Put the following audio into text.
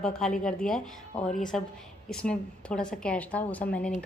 खाली कर दिया है और ये सब इसमें थोड़ा सा कैश था वो सब मैंने निकाल।